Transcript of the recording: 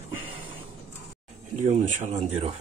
اليوم ان شاء الله نديرو.